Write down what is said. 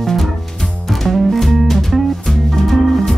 (no speech)